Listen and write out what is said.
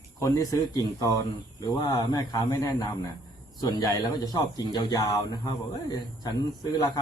คนที่ซื้อกิ่งตอนหรือว่าแม่ค้าไม่แนะนำนะส่วนใหญ่แล้วก็จะชอบกิ่งยาวๆนะครับบอกเอ้ยฉันซื้อราคา